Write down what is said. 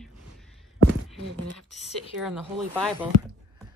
You're going to have to sit here on the Holy Bible.